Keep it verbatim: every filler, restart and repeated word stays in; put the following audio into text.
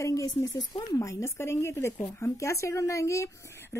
करेंगे, इसमें से इसको माइनस करेंगे। तो देखो हम क्या स्टेटमेंट बनाएंगे।